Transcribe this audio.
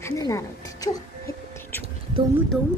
하늘나라 대초 너무 너무.